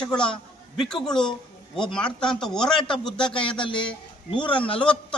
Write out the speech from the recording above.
ಬಿಕ್ಕುಗಳು ಮಾಡ್ತಾ ಅಂತ ಹೋರಾಟ ಬುದ್ಧಗಯದಲ್ಲಿ 140.